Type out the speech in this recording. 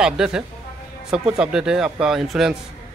Update है, सब कुछ अपडेट है। आपका इंश्योरेंस।